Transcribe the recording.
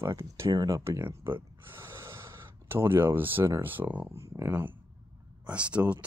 Fucking tearing up again, but I told you I was a sinner, so, you know, I still